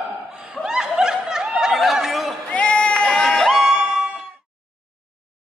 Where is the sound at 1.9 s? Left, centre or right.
Centre.